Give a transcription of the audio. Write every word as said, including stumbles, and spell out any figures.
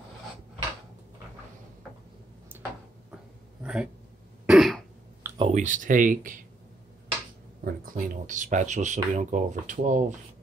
All right. Always take. We're gonna clean out the spatula so we don't go over twelve.